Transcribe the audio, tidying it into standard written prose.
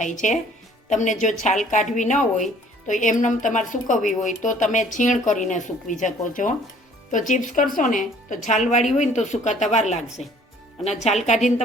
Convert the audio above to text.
છે. તમને જો છાલ કાઢવી ન હોય તો એમનેમ તમારે સૂકવવી હોય તો તમે છીણ કરીને સૂકવી શકો છો. તો ચિપ્સ કરશો ને તો છાલવાળી હોય ને તો સુકાતા વાર લાગશે અને છાલ કાઢીને.